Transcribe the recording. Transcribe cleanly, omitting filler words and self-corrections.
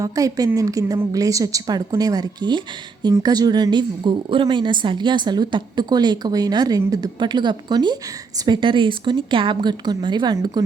అయిపోయింది నేను కింద ముగ్గులేసి వచ్చి పడుకునే వరకు. ఇంకా చూడండి ఘోరమైన చలి, అసలు తట్టుకోలేకపోయినా 2 దుప్పట్లు కప్పుకొని స్వెటర్ వేసుకొని క్యాప్ కట్టుకొని మరీ వండుకున్నా.